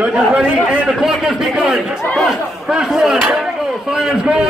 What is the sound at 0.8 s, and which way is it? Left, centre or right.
A man's voice, centre.